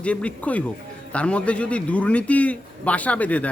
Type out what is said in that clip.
যে বৃক্ষই হোক, তার মধ্যে যদি দুর্নীতি বাসা বেঁধে দেয়।